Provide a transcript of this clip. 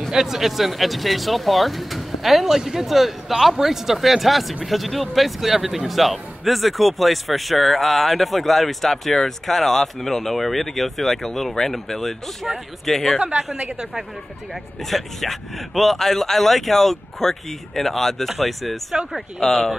It's an educational park, and like you get to, the operations are fantastic because you do basically everything yourself. This is a cool place for sure. I'm definitely glad we stopped here. It was kind of off in the middle of nowhere. We had to go through like a little random village. It was quirky. It was Get here. We'll come back when they get their 550 racks. Yeah. Well, I like how quirky and odd this place is. So quirky.